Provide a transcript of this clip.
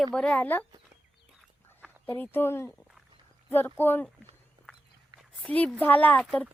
बरं झालं. तर इथून जर कोण स्लिप झाला तर.